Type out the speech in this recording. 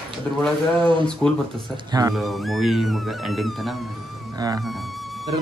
ಅದ್ರೊಳಗ ಒಂದು ಸ್ಕೂಲ್ ಬರ್ತದೆ ಸರ್, ಮೂವಿ ಮುಗ ಎಂಡಿಂಗ್ ತನ. ಹಾಂ.